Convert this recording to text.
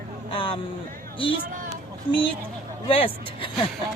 East meet West.